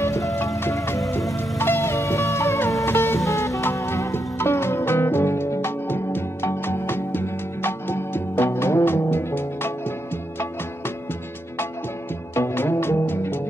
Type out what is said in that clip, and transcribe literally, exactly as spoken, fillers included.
(no speech)